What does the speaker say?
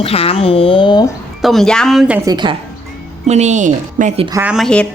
ขาหมู ต้มยำจังสิค่ะ มื้อนี้แม่สิพามาเฮ็ด